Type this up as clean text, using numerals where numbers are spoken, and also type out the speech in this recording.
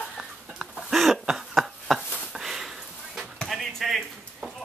I need tape.